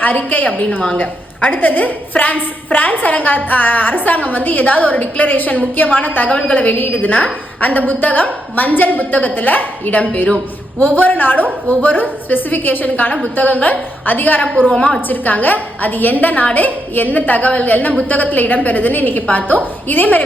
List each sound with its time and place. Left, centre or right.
0.0 s a woman's voice: left
1.5 s a woman's voice: left
14.5 s a woman's voice: centre
15.0 s a woman's voice: left